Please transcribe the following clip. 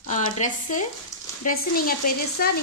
Dress நீங்கள் பெருசாக.